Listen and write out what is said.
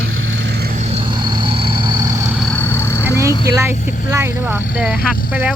อันนี้กี่ไร่10 ไร่หรือเปล่า แต่หักไปแล้ว